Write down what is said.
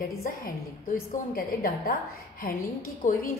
That is the handling. तो इसको हम कहते हैं डाटा हैंडलिंग की कोई भी।